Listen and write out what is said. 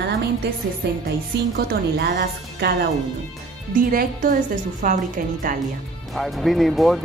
Aproximadamente 65 toneladas cada uno, directo desde su fábrica en Italia.